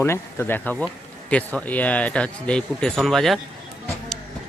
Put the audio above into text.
তো দেখাবো স্টেশন, এটা হচ্ছে দেবীপুর স্টেশন বাজার।